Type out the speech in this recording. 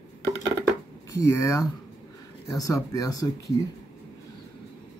Que é essa peça aqui.